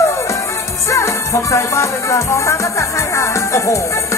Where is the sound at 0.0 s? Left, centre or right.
Left.